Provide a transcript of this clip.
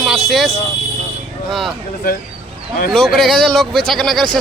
মাস শেষ। হ্যাঁ, লোক রেখেছে, লোক বেচা কেনা করে শেষ।